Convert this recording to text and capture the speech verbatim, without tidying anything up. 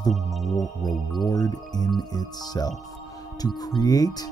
The reward in itself. To create.